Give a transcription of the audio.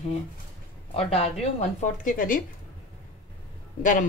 और डाल रही हूँ 1/4 के करीब गरम।